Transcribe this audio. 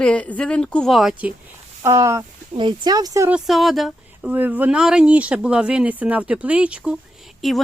Зеленкуваті. А ця вся розсада, вона раніше була винесена в тепличку, і